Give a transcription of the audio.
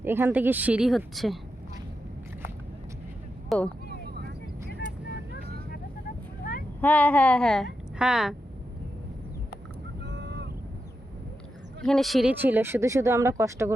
এখান থেকে সিঁড়ি হচ্ছে। ও হ্যাঁ হ্যাঁ হ্যাঁ হ্যাঁ, এখানে সিঁড়ি ছিল, শুধু শুধু আমরা কষ্ট।